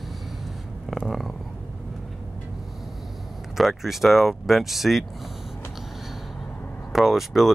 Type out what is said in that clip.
Factory style bench seat, polished billet.